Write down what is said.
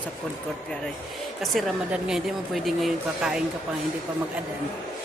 Sa food court kare. Kasi Ramadan nga, hindi mo pwede ngayon kakain ka pa, hindi pa mag-adan.